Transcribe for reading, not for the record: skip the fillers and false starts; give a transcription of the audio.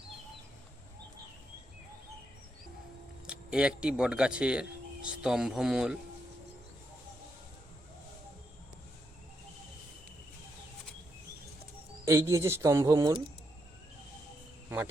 এই একটি বটগাছের স্তম্ভমূল। এইটি হচ্ছে স্তম্ভমূল। মাটি।